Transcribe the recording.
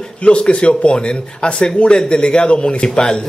los que se oponen, asegura el delegado municipal.